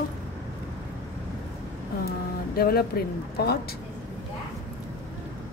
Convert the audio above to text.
Developed in part.